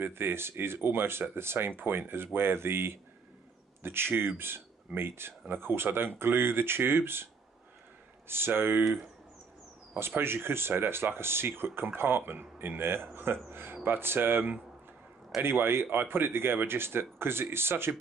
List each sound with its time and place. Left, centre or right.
0.0 s speech: right
8.3 s speech: right
9.9 s speech: right